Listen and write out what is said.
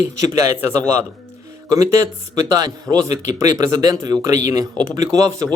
Чіпляється за владу. Комітет з питань розвідки при президентові України опублікував сьогодні.